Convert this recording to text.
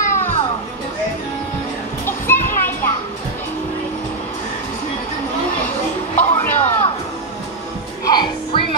Except Micah. Oh no. Hey, remember.